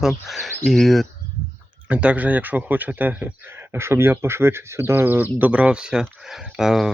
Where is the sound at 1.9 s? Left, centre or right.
Right.